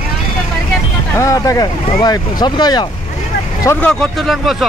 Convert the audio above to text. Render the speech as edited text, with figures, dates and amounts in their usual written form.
అట్లాగే అబ్బాయి సర్దుకో అయ్యా, సర్దుకో. కొత్తూరు బస్సు.